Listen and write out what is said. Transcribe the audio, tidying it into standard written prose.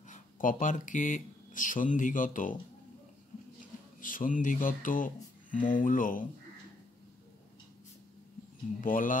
কপারকে সন্ধিগত মৌল বলা।